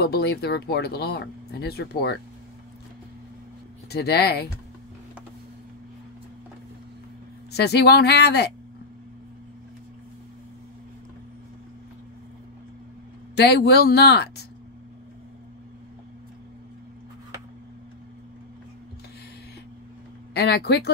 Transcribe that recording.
Will believe the report of the Lord. And his report today says he won't have it. They will not. And I quickly